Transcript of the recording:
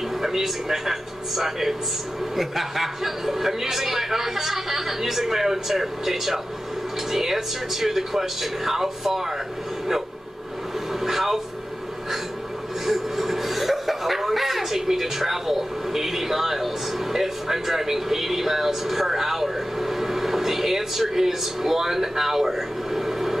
I'm using math and science. I'm using my own term. Okay, chill. The answer to the question, how far, no, how long does it take me to travel 80 miles if I'm driving 80 miles per hour? The answer is 1 hour.